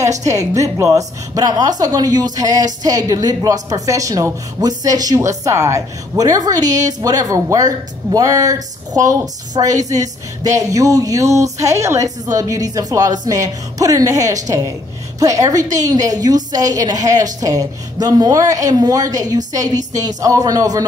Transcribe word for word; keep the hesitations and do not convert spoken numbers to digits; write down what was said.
Hashtag lip gloss, but I'm also going to use hashtag the lip gloss professional, which sets you aside. Whatever it is, whatever word, words, quotes, phrases that you use, hey Alexis Love Beauties and Flawless Man, put it in the hashtag. Put everything that you say in a hashtag. The more and more that you say these things over and over and